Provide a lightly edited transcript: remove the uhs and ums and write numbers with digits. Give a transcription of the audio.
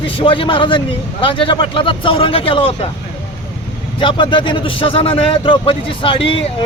शिवाजी महाराजांनी राजाच्या पाटलाचा चौरंग केला होता. ज्या पद्धतीने दुःशासनानं द्रौपदीची साडी